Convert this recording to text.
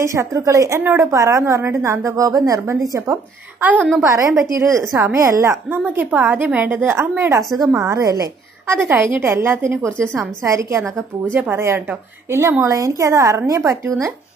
ശത്രുക്കള് എന്നോട് പറയാന്ന് പറഞ്ഞിട്ട് നന്ദഗോപൻ നിർബന്ധിച്ചപ്പം അതൊന്നും പറയാൻ പറ്റിയൊരു സമയമല്ല, നമുക്കിപ്പോൾ ആദ്യം വേണ്ടത് അമ്മയുടെ അസുഖം മാറുകയല്ലേ, അത് കഴിഞ്ഞിട്ട് എല്ലാത്തിനെ കുറിച്ച് സംസാരിക്കാന്നൊക്കെ പൂജ പറയാം കേട്ടോ. ഇല്ല മോളെ, എനിക്കത് അറിഞ്ഞേ പറ്റൂന്ന്.